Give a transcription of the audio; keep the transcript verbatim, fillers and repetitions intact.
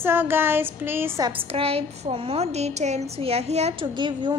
So guys, please subscribe for more details. We are here to give you.